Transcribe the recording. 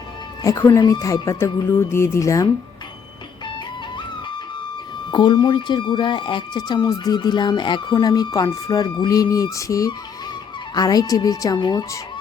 এখন আমি থাই পাতাগুলো দিয়ে দিলাম। গোলমরিচের গুঁড়া 1 চা চামচ দিয়ে দিলাম। এখন আমি কর্নফ্লাওয়ার গুলিয়ে নিয়েছি 2.5 টেবিল চামচ।